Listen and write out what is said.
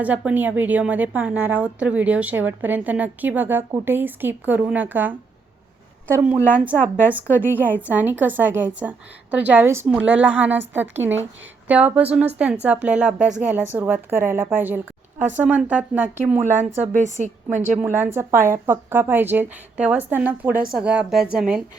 आज आपण या व्हिडिओमध्ये पाहणार आहोत. तर व्हिडिओ शेवटपर्यंत नक्की बघा, कुठेही स्किप करू नका. तर मुलांचा अभ्यास कधी घ्यायचा आणि कसा घ्यायचा? तर ज्यावेळेस मुलं लहान असतात की नाही, तेव्हापासूनच त्यांचा आपल्याला अभ्यास घ्यायला सुरुवात करायला पाहिजे. असं म्हणतात ना की मुलांचं बेसिक म्हणजे मुलांचा पाया पक्का पाहिजे, तेव्हाच त्यांना पुढं सगळा अभ्यास जमेल.